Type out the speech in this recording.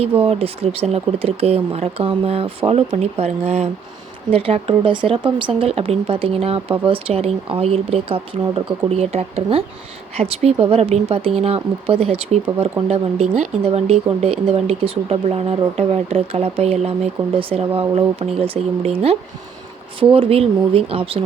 டிஸ்கிரிப்ஷனில் கொடுத்துருக்கு, மறக்காமல் ஃபாலோ பண்ணி பாருங்கள். இந்த டிராக்டரோட சிறப்பம்சங்கள் அப்படின்னு பார்த்தீங்கன்னா power steering, oil break ஆப்ஷனோடு இருக்கக்கூடிய டிராக்டருங்க. ஹெச்பி பவர் அப்படின்னு பார்த்தீங்கன்னா 30 ஹெச்பி பவர் கொண்ட வண்டிங்க. இந்த வண்டியை கொண்டு இந்த வண்டிக்கு சூட்டபுளான ரொட்டவேட்ரு, கலப்பை எல்லாமே கொண்டு சிறப்பாக உழவு பணிகள் செய்ய முடியுங்க. 4 wheel moving option.